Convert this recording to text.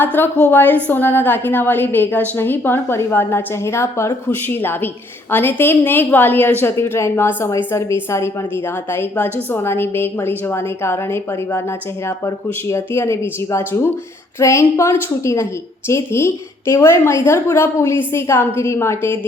માત્ર ખોવાયેલ સોનાના દાગીનાવાળી બેગ જ નહીં, પણ પરિવારના ચહેરા પર ખુશી લાવી અને તેમને ગ્વાલિયર જતી ટ્રેનમાં સમયસર બેસાડી પણ દીધા હતા. એક બાજુ સોનાની બેગ મળી જવાને કારણે પરિવારના ચહેરા પર ખુશી હતી અને બીજી બાજુ ટ્રેન પણ છૂટી નહીં, જેથી તેઓએ મહિધરપુરા પોલીસની કામગીરી માટે.